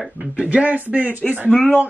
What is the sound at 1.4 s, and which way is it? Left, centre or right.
Speech, left.